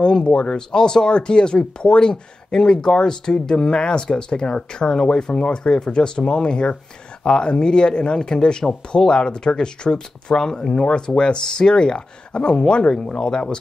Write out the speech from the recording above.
Own borders. Also, RT is reporting in regards to Damascus, taking our turn away from North Korea for just a moment here. Immediate and unconditional pullout of the Turkish troops from northwest Syria. I've been wondering when all that was